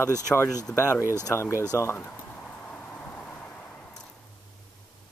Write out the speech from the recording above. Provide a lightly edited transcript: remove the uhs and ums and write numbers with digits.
How this charges the battery as time goes on.